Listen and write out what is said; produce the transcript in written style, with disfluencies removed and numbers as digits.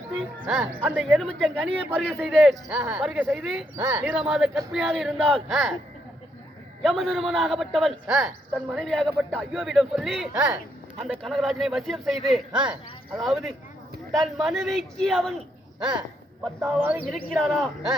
அந்த எலுமிச்சங்கனியை பருக செய்தேன். பருக செய்து நிறமாத கற்பிணியாக இருந்தால் யமதர்மனாகப்பட்டவன் தன் மனைவியாகப்பட்ட ஐயோவிடம் சொல்லி அந்த கனகராஜனை வசியம் செய்து, அதாவது தன் மனைவிக்கு அவன் பத்தாவாக இருக்கிறானா?